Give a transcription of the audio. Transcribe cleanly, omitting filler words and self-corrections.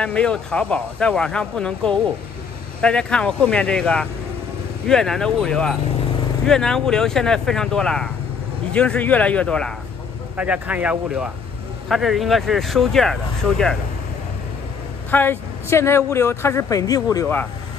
没有淘宝，在网上不能购物。大家看我后面这个越南的物流啊，越南物流现在非常多了，已经是越来越多了。大家看一下物流啊，它这应该是收件的，收件的。它现在物流它是本地物流啊。